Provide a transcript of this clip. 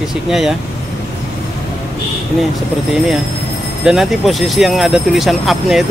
Fisiknya ya. Ini seperti ini ya. Dan nanti posisi yang ada tulisan up-nya itu.